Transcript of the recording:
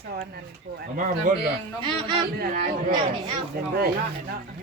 เอามาเพิ่นละ อ้าว เจ้านี่ อ้าว